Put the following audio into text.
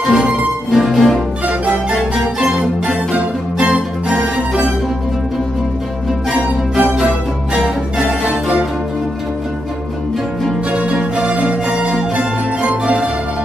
(no speech)